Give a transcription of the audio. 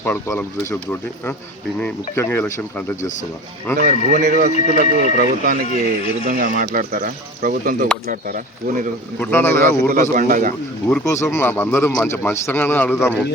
కాపాడుకోవాలనే ఉద్దేశంతో దీన్ని ముఖ్యంగా ఎలక్షన్ కండక్ట్ చేస్తున్నా. అంటే మరి భూ నిర్వాసితులకు ప్రభుత్వానికి విరుద్ధంగా మాట్లాడతారా? ప్రభుత్వంతో కొట్లాడతారా? కొట్లాడాలి. ఊరి కోసం అందరూ మంచిగానే అడుగుదాము.